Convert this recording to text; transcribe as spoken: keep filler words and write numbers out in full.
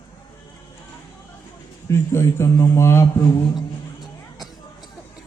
Shri Chaitanya Mahaprabhu.